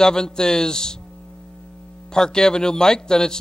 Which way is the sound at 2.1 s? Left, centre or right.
Centre.